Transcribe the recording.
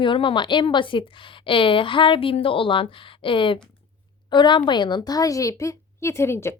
Ama en basit her BİM'de olan ören bayanın taje ipi yeterince.